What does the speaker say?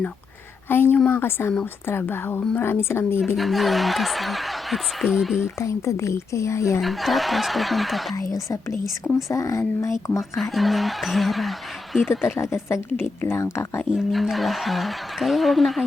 Ayun yung mga kasama ko sa trabaho. Marami silang bibili ngayon kasi it's payday time today. Kaya yan. Tapos pupunta tayo sa place kung saan may kumakain ng pera. Dito talaga saglit lang kakainin niya lahat. Kaya wag na kayo.